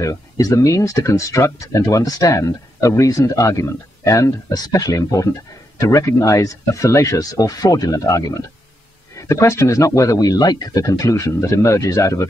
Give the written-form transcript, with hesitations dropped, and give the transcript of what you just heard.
Is the means to construct and to understand a reasoned argument, and, especially important, to recognize a fallacious or fraudulent argument. The question is not whether we like the conclusion that emerges out of a